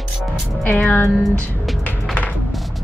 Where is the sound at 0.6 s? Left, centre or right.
Left.